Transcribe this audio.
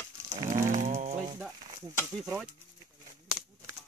อ๋อ ផ្លេចដាក់ពីស្រោច។